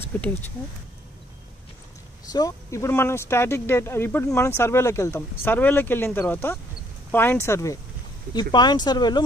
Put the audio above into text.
పెట్టేయచ్చు. సో ఇప్పుడు మనం స్టాటిక్ డేటా, ఇప్పుడు మనం సర్వేలోకి వెళ్తాం. సర్వేలోకి వెళ్ళిన తర్వాత పాయింట్ సర్వే, ఈ పాయింట్ సర్వేలో.